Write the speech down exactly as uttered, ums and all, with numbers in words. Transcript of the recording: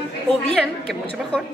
O bien, que es mucho mejor,